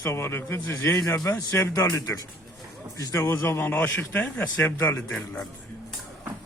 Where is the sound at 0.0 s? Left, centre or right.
Left; by 4.4 s centre.